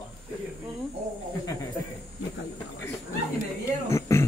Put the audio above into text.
Me cayó la basura. Me vieron.